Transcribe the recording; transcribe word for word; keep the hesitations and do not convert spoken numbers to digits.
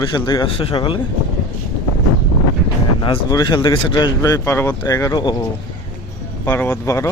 বরিশাল থেকে আসছে সকালে। নাচ বরিশাল থেকে সেটা আসবে পারাবত এগারো ও পারাবত বারো।